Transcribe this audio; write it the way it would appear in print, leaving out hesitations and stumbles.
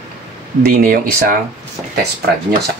Di na yung isang test prod nyo sa